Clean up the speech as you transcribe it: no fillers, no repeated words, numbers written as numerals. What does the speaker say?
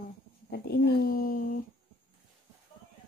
Seperti ini.